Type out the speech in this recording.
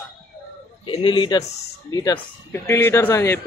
ఎన్ని litres? 50 litres అని చెప్పి.